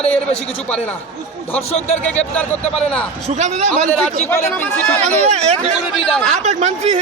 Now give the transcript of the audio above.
এর বেশি কিছু পারে না, ধর্ষকদেরকে গ্রেপ্তার করতে পারে না। আমাদের আরজি করের প্রিন্সিপালকে সিকিউরিটি দেয়। आप एक मंत्री।